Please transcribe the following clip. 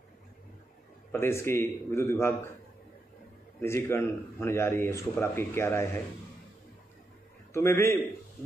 प्रदेश की विद्युत विभाग निजीकरण होने जा रही है, उसके ऊपर आपकी क्या राय है? तो मैं भी।